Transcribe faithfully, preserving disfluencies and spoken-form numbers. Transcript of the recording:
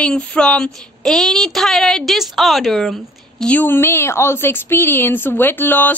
From any thyroid disorder. You may also experience weight loss.